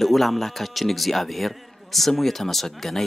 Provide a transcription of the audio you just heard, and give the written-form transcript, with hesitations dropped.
ልዑል አምላካችን እግዚአብሔር ስሙ የተመሰገነ።